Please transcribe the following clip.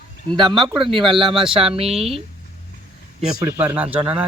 இந்த அம்மா கூட நீ வரலாமா சாமி? எப்படி பாரு, நான் சொன்னா.